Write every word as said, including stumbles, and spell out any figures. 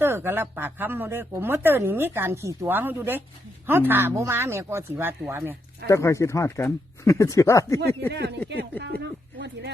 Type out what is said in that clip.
เตอร์ก็รับปากคำเฮาเด้โปรโมเตอร์นี่มีการขี่ตั๋วเฮาอยู่เด้เฮาถ่าบ่มาแม่ก็สิว่าตั๋วแม่ จะคอยคิดฮอดกัน สิว่า งวดที่แล้วนี่แกล้งเก้าเนาะงวดที่แล้ว